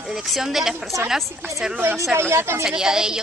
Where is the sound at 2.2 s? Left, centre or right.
Right.